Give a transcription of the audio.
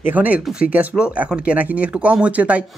এখানে একটু free cash flow এখন কেনাকিনি একটু কম হচ্ছে তাই।